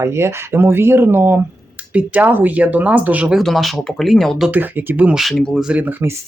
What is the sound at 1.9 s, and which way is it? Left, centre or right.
Speech, right.